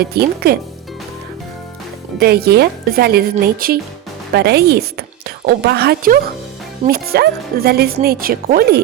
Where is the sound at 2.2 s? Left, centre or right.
Right.